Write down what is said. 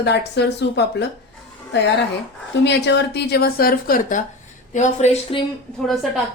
दाटसर soup आपलं तयार आहे. तुम्ही याच्यावरती जेव्हा सर्व करता तेव्हा फ्रेश क्रीम थोडंसं.